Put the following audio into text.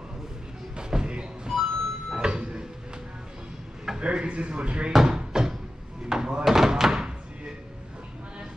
Very consistent with training. Getting much stronger, you can see it.